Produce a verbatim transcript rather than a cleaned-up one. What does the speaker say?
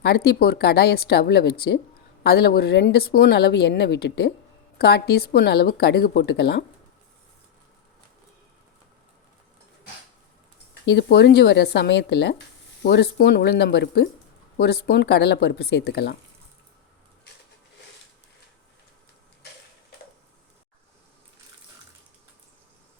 அடுத்து இப்போ ஒரு கடாயை ஸ்டவ்வில் வச்சு அதில் ஒரு ரெண்டு ஸ்பூன் அளவு எண்ணெய் விட்டுட்டு கால் டீஸ்பூன் அளவு கடுகு போட்டுக்கலாம். இது பொரிஞ்சு வர்ற சமயத்தில் ஒரு ஸ்பூன் உளுந்தம்பருப்பு, ஒரு ஸ்பூன் கடலைப்பருப்பு சேர்த்துக்கலாம்.